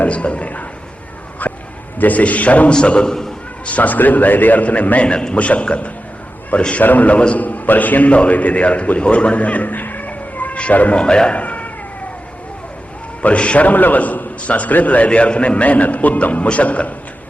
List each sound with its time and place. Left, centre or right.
0.0 s a man's voice: left
1.4 s a sound: left
2.0 s a man's voice: left
2.7 s a man's voice: left
3.9 s a man's voice: left
5.0 s a man's voice: left
6.8 s a man's voice: left
7.2 s a man's voice: left
7.4 s a man's voice: left
10.1 s cat: left
10.6 s a man's voice: left
10.9 s a man's voice: left
11.3 s cat: left
13.2 s a man's voice: left